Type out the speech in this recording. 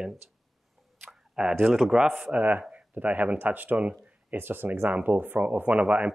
This little graph that I haven't touched on is just an example of one of our